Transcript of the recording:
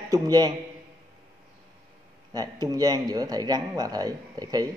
Trung gian. Đấy, trung gian giữa thể rắn và thể khí.